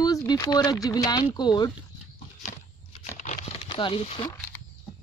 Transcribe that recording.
Before a juvenile court, sorry बच्चों।